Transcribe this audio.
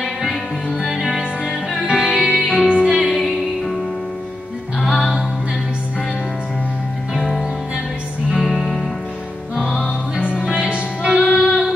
I write you letters every day that I'll never send and you'll never see. All is wishful.